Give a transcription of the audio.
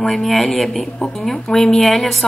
1 ml é bem pouquinho. 1 ml é só.